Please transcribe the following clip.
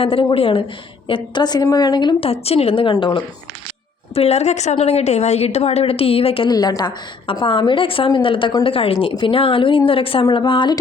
കൂടിയാണ്. എത്ര സിനിമ വേണമെങ്കിലും തച്ചിനിരുന്ന് കണ്ടോളും. പിള്ളേർക്ക് എക്സാം തുടങ്ങിയിട്ടേ വൈകിട്ട് പാടെ ഇവിടെ TV വെക്കലില്ല കേട്ടാ. അപ്പോൾ ആമിയുടെ എക്സാം ഇന്നലത്തെ കൊണ്ട് കഴിഞ്ഞ്. പിന്നെ ആലുവിന് ഇന്നൊരു എക്സാം ഉള്ളപ്പോൾ ആലു.